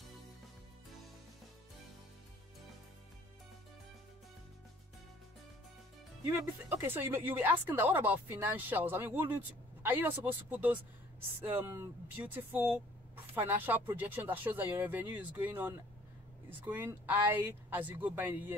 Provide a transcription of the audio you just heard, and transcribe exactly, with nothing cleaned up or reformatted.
You may be th- okay, so you may, you'll be asking that, what about financials? I mean, wouldn't, are you not supposed to put those um, beautiful financial projections that shows that your revenue is going on, is going high as you go by in the year?